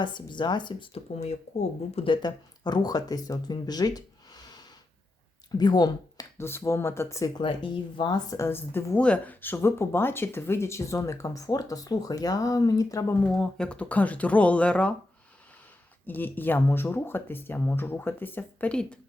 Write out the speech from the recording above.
Засіб, з допомогою якого ви будете рухатися. От він біжить бігом до свого мотоцикла, і вас здивує, що ви побачите, вийдячи з зони комфорту: слухай, мені треба мого, як то кажуть, ролера. І я можу рухатися вперед.